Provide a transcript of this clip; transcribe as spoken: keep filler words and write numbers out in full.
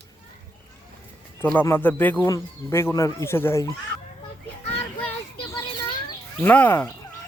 চলো আমাদের বেগুন, বেগুনের ইসে যাই। আর আসতে পারে না। না।